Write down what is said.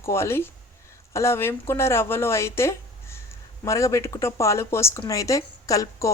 అలా వేపుకున్న రవ్వలో అయితే మరగబెట్టుకున్న పాలు పోసుకుని అయితే కలుపుకోవాలి.